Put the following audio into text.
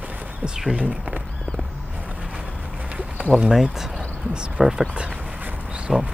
It's really well made. It's perfect. So.